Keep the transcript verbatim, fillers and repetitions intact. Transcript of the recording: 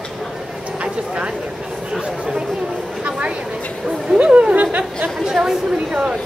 I just got here. How are you? I'm showing too many dogs.